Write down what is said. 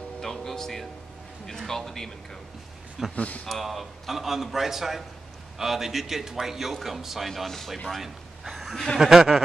Don't go see it. It's called The Demon Code. On the bright side, they did get Dwight Yoakam signed on to play Brian.